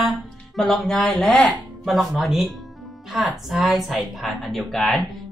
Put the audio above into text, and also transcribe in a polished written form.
ມະລັອກໃຫຍ່ ແລະ ມະລັອກນ້ອຍນີ້ ທາດສາຍສາຍພັນອັນດຽວກັນ.